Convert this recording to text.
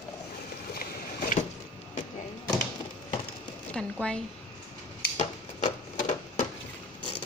Cần quay.